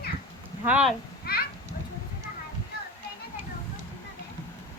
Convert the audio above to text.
হাড়।